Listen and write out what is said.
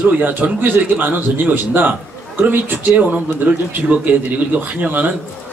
야, 전국에서 이렇게 많은 손님이 오신다. 그럼 이 축제에 오는 분들을 좀 즐겁게 해드리고 이렇게 환영하는.